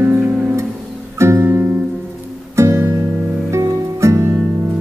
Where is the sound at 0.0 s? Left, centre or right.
Centre.